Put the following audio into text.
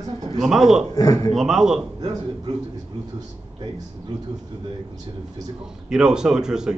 Lamala, Lamala. Is Bluetooth space? Is Bluetooth, do they consider physical? You know, so interesting.